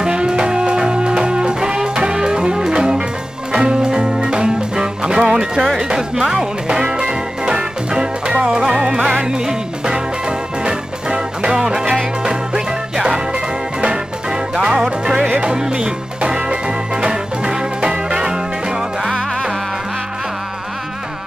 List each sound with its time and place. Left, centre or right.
0.0 s music: right
5.8 s speech: right
6.3 s music: right